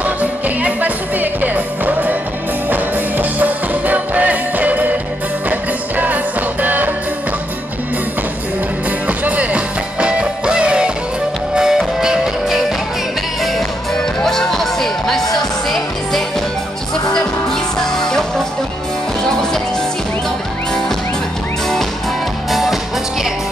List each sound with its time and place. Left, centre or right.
0.0 s music: right
9.0 s music: right; by 12.6 s centre
13.9 s music: centre
16.9 s music: centre
22.5 s music: centre